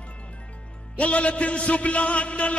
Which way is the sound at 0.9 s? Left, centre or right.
Left.